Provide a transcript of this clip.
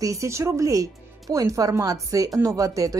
тысяч рублей. По информации Novate.